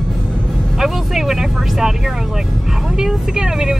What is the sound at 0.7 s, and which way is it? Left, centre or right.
Vehicle, centre.